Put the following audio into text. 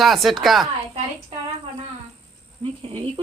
সেটকা।